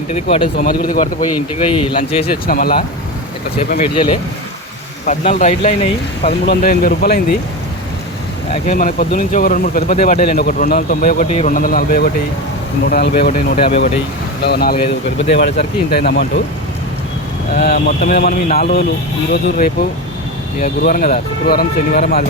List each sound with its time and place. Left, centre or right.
0.1 s speech: left
0.6 s speech: left
1.5 s speech: centre
2.2 s speech: left
3.7 s speech: left
6.5 s speech: left
8.6 s speech: left
13.6 s speech: left
14.4 s speech: left
17.5 s speech: left